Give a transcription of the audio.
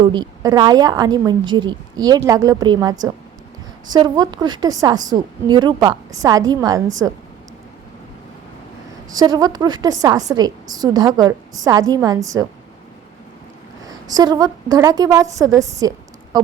जोडी राया आणि मंजिरी, येड लागलं प्रेमाचं. सर्वोत्कृष्ट सासू निरूपा, साधी माणसं. सर्वोत्कृष्ट सासरे सुधाकर, साधी माणसं. सर्व धडाकेबाज सदस्य.